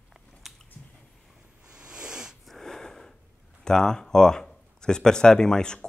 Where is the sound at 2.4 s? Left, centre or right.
Centre.